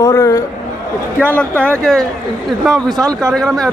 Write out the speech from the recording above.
और क्या लगता है कि इतना विशाल कार्यक्रम।